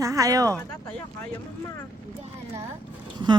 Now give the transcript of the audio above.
Hais os.